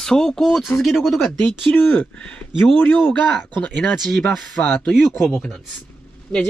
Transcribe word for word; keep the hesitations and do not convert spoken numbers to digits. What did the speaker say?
走行を続けることができる容量がこの energy buffer という項目なんです。で、